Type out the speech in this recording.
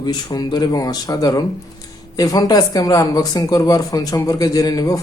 খুবই সুন্দর এবং অসাধারণ। এই ফোনটা আজকে আমরা আনবক্সিং করবো আর ফোন সম্পর্কে জেনে নেব।